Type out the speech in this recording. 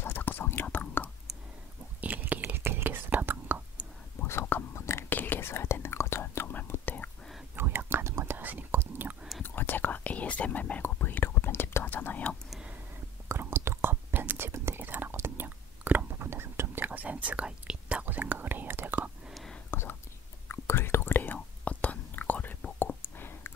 작성이라던가 뭐 일기를 길게 쓰라던가 뭐 소감문을 길게 써야 되는 거 저는 정말 못해요. 요약하는 건 자신 있거든요. 제가 ASMR 말고 브이로그 편집도 하잖아요. 그런 것도 컷 편집은 되게 잘하거든요. 그런 부분에서는 좀 제가 센스가 있다고 생각을 해요, 제가. 그래서 글도 그래요. 어떤 거를 보고.